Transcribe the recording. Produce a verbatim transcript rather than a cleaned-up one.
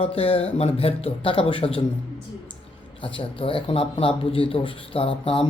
মানে ব্যর্থ টাকা পয়সার জন্য। জি। আচ্ছা, তো এখন আপনার আব্বু যেহেতু অসুস্থ আর আপনার আম্মু।